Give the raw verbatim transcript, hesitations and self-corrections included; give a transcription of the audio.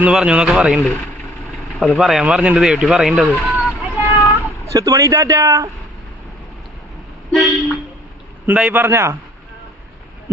എന്ന് പറഞ്ഞു എന്നൊക്കെ പറയുന്നുണ്ട്. അത് പറയാൻ പറഞ്ഞിട്ടുണ്ട്, ദേവട്ടി പറയുന്നുണ്ടത്. സ്വത്തുമണി ടാറ്റാ. എന്തായി പറഞ്ഞാ?